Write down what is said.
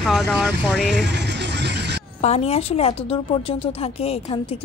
খাওয়া দাওয়ার পরে পানি আসলে এত দূর পর্যন্ত থাকে, এখান থেকে।